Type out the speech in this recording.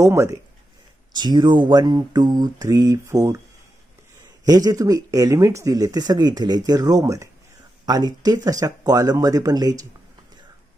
रोमध्ये 0, 1, 2, 3, 4 हे जे तुम्ही एलिमेंट्स दिले ते सगळे इथे लिहायचे रोमध्ये आणि तेच अशा कॉलममध्ये पण लिहायचे.